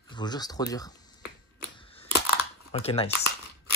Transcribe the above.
Je vous jure, c'est trop dur. Ok, nice.